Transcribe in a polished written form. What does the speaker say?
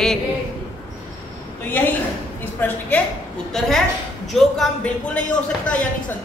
तो यही इस प्रश्न के उत्तर है। जो काम बिल्कुल नहीं हो सकता यानी।